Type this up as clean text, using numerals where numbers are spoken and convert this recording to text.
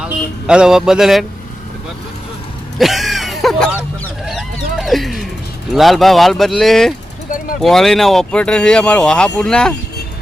હા, તો બદલ હેડ. લાલભા વાલ બદલે. પોણીના ઓપરેટર છે અમારા વહાપુરના.